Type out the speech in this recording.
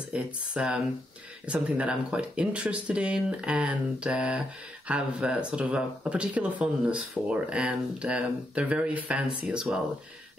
It's something that I'm quite interested in and have sort of a particular fondness for, and they're very fancy as well.